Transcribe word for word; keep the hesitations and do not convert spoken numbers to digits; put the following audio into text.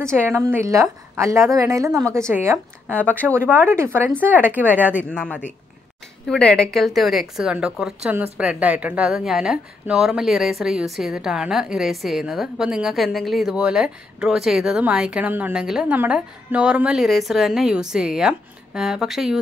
ചെയ്യണം എന്നില്ല, അല്ലാതെ വേണേലും നമുക്ക് ചെയ്യാം. പക്ഷെ ഒരുപാട് ഡിഫറൻസ് ഇടയ്ക്ക് വരാതിരുന്നാൽ മതി. ഇവിടെ ഇടയ്ക്കലത്തെ ഒരു എക്സ് കണ്ടോ, കുറച്ചൊന്ന് സ്പ്രെഡ് ആയിട്ടുണ്ട്. അത് ഞാൻ normal eraser use ചെയ്തിട്ടാണ് ഇറേസ് ചെയ്യുന്നത്. അപ്പോൾ നിങ്ങൾക്ക് എന്തെങ്കിലും ഇതുപോലെ ഡ്രോ ചെയ്തത് മായ്ക്കണം എന്നുണ്ടെങ്കിൽ നമ്മുടെ നോർമൽ ഇറേസർ തന്നെ യൂസ് ചെയ്യാം. പക്ഷേ യൂസ്